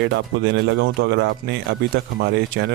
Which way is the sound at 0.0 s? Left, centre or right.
Right.